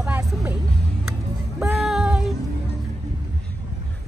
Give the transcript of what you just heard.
Và xuống biển bơi.